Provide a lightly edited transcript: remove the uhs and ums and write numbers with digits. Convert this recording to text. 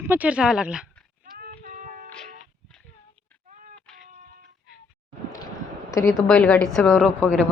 मच्छर चावा लागला. तर इथं बैलगाडीत सगळं रोप वगैरे.